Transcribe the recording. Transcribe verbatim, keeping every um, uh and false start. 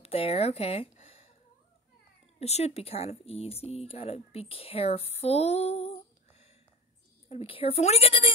There, okay. It should be kind of easy. Gotta be careful. Gotta be careful when you get to these.